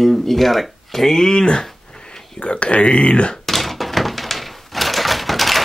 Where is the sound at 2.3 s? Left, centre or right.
Left.